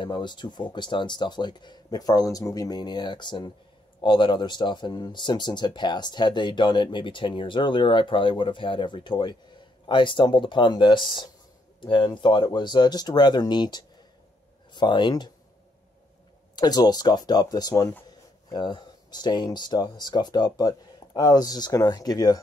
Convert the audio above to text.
I was too focused on stuff like McFarlane's Movie Maniacs and all that other stuff, and Simpsons had passed. Had they done it maybe 10 years earlier, I probably would have had every toy. I stumbled upon this and thought it was just a rather neat find. It's a little scuffed up, this one. Stained stuff, scuffed up, but I was just going to give you